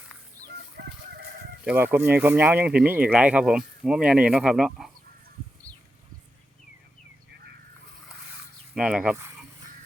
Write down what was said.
แต่ว่าความใหญ่ความยาวยังสิมีอีกหลายครับผมงัวแม่นี่เนาะครับเนาะ นั่นแหละครับ